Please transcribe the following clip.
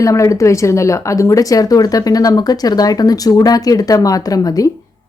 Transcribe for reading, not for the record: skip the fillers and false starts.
നമ്മൾ എടുത്ത് വെച്ചിരുന്നല്ലോ, അതും കൂടെ ചേർത്ത് കൊടുത്താൽ പിന്നെ നമുക്ക് ചെറുതായിട്ടൊന്ന് ചൂടാക്കി എടുത്താൽ മാത്രം മതി.